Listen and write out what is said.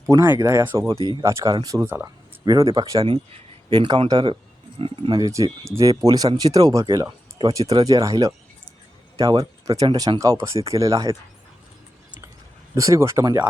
पुन्हा एकदा या सभोवती राजकारण सुरू झालं. विरोधी पक्षांनी एन्काउंटर म्हणजे जे जे पोलिसांनी चित्र उभं केलं किंवा चित्र जे राहिलं त्यावर प्रचंड शंका उपस्थित केलेल्या आहेत. दुसरी गोष्ट म्हणजे.